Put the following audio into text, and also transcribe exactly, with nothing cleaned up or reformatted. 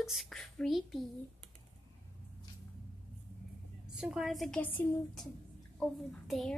Looks creepy. So guys, I guess he moved to over there.